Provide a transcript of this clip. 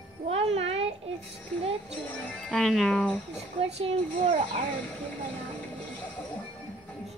Why am I? It's glitching. I know. It's glitching for other people, not me.